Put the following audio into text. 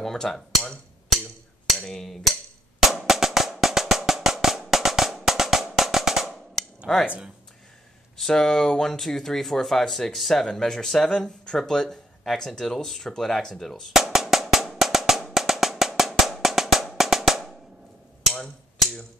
One more time. 1, 2, ready, go. All right. So 1, 2, 3, 4, 5, 6, 7. Measure 7, triplet, accent diddles, triplet, accent diddles. 1, 2,